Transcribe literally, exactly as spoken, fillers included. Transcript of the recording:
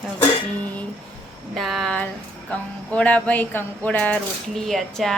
સબ્જી, દાળ, કંકોડા ભાઈ, કંકોડા, રોટલી, અચાર.